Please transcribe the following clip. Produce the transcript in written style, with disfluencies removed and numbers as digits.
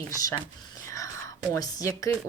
Більше. Ось, який.